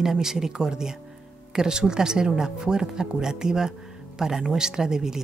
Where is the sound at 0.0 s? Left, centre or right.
Centre.